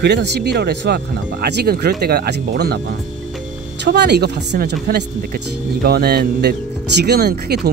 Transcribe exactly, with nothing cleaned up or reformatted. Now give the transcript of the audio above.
그래서 십일월에 수확하나 봐. 아직은 그럴 때가 아직 멀었나 봐. 초반에 이거 봤으면 좀 편했을 텐데, 그치? 이거는 근데 지금은 크게 도움.